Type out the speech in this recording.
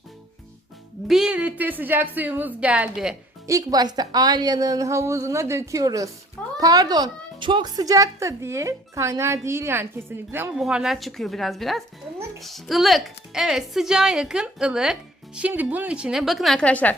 1 litre sıcak suyumuz geldi. İlk başta Alya'nın havuzuna döküyoruz. Pardon, çok sıcak da değil. Kaynar değil yani kesinlikle ama buharlar çıkıyor biraz biraz. Ilık. Ilık. Evet, sıcağa yakın ılık. Şimdi bunun içine bakın arkadaşlar.